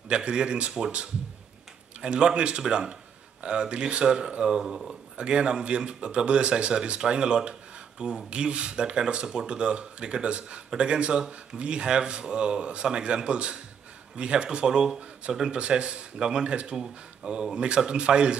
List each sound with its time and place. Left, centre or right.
0.1 s speech: centre
15.6 s speech: right